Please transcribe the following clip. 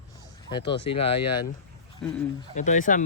Ito sila, ayan. Ito isa.